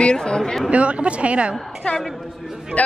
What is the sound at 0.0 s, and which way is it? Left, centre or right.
Speech, left.